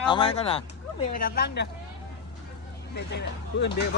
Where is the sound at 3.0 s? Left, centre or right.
Left.